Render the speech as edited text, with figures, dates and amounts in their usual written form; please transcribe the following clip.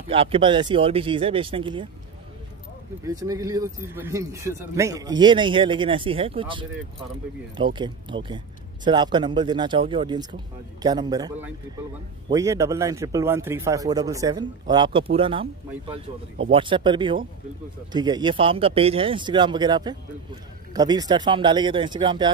आपके पास ऐसी और भी चीज़ है बेचने के लिए? बेचने के लिए तो चीज़ बनी नहीं है सर। नहीं, ये नहीं है, लेकिन ऐसी है कुछ? हाँ, मेरे एक फार्म पे भी है। Okay okay sir, आपका नंबर देना चाहोगे ऑडियंस को? हाँ जी। क्या नंबर है? 99111। वही है 9911135477। और आपका पूरा नाम? महिपाल चौधरी। और व्हाट्सएप पर भी हो? बिल्कुल सर। ठीक है, ये फार्म का पेज है इंस्टाग्राम वगैरह पे? बिल्कुल। कबीर स्टड फार्म डालेंगे तो इंस्टाग्राम पे।